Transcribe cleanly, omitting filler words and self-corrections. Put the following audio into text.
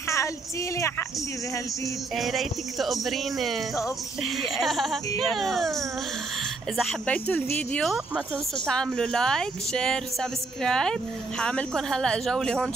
حالتي لي عقلي بهالفيديو. يا ريتك تقبريني. تقبري قلبي يا رب. إذا حبيتوا الفيديو ما تنسوا تعملوا like، share، subscribe. حاعملكم هلا جولة هون.